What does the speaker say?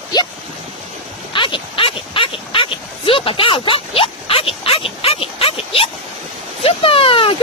Yep. Okay, okay, okay, okay. Super, go, go. Yep. Okay, okay, okay, okay. Yep. Super.